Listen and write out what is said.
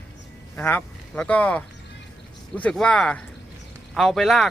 นะครับ แล้วก็ รู้สึกว่า เอาไปลาก